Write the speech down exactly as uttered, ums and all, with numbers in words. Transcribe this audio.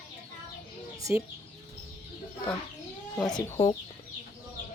สิบ อ่ะหัวสิบหก